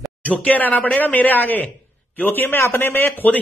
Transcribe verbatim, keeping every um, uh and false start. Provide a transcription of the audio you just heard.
झुक के रहना पड़ेगा मेरे आगे, क्योंकि मैं अपने में खुद।